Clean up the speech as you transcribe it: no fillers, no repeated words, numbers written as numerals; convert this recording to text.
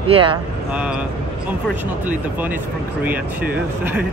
Yeah. Unfortunately, the bun is from Korea too. So.